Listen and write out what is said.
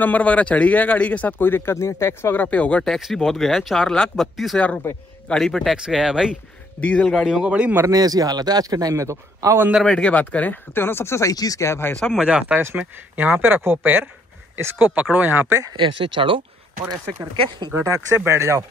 Number वगैरह चढ़ी गया गाड़ी के साथ, कोई दिक्कत नहीं है। टैक्स वगैरह पे होगा, टैक्स भी बहुत गया है, 4,32,000 रुपये गाड़ी पे टैक्स गया है भाई। डीजल गाड़ियों को बड़ी मरने जैसी हालत है आज के टाइम में। तो आओ अंदर बैठ के बात करें। तो ना सबसे सही चीज़ क्या है भाई, सब मज़ा आता है इसमें। यहाँ पे रखो पैर, इसको पकड़ो, यहाँ पे ऐसे चढ़ो और ऐसे करके गटाक से बैठ जाओ।